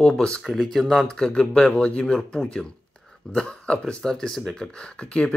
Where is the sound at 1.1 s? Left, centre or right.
Centre.